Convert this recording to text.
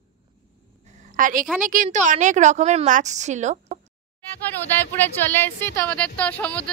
আর এখানে কিন্তু অনেক রকমের মাছ ছিল। এখন উদয়পুরে চলে এসেছি। তোমাদের তো সমুদ্র।